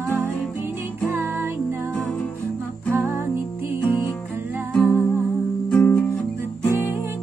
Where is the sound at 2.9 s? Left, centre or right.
Right.